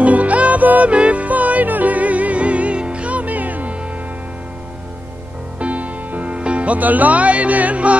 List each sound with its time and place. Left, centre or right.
0.0 s music: right
5.6 s music: right
6.8 s music: right